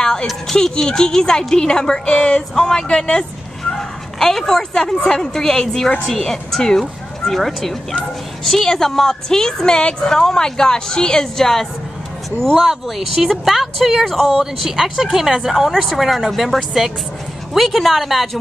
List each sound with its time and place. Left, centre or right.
0.0 s a sound: centre
0.5 s speech: centre
12.6 s speech: centre
14.4 s speech: centre